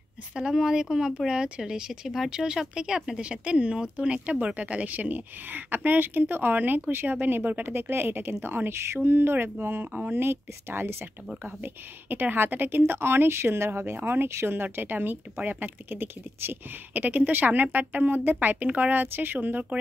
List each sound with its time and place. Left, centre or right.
0.3 s a woman's voice: centre; by 16.5 s right
16.9 s speech: right